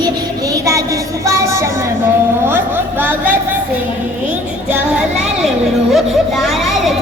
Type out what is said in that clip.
Netaji Subhash Chandra Bose, Bhagat Singh, Jawaharlal Nehru, Lala.